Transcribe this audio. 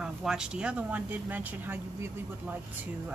watched the other one did mention how you really would like to